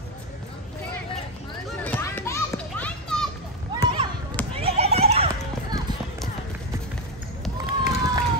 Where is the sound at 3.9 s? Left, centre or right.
Centre.